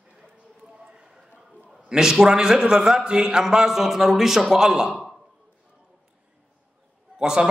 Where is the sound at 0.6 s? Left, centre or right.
Centre.